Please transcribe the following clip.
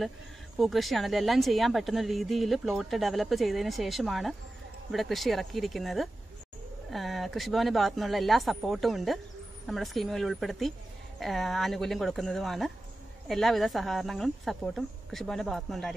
പൂക്കൃഷിയാണെങ്കിലും എല്ലാം ചെയ്യാൻ പറ്റുന്ന രീതിയിൽ പ്ലോട്ട് ഡെവലപ്പ് ചെയ്തതിന് ശേഷമാണ് ഇവിടെ കൃഷി ഇറക്കിയിരിക്കുന്നത്. കൃഷിഭവന്റെ ഭാഗത്തു നിന്നുള്ള എല്ലാ സപ്പോർട്ടും ഉണ്ട്. നമ്മുടെ സ്കീമുകളിൽ ഉൾപ്പെടുത്തി ആനുകൂല്യം കൊടുക്കുന്നതുമാണ്. എല്ലാവിധ സഹകരണങ്ങളും സപ്പോർട്ടും കൃഷിഭവന്റെ ഭാഗത്തുനിന്നുണ്ടായിരിക്കും.